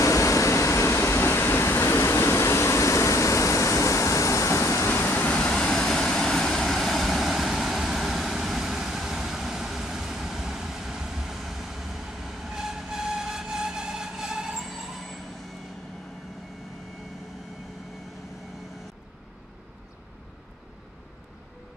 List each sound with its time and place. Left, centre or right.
0.0 s vehicle: left
5.0 s vehicle: left
5.4 s vehicle: centre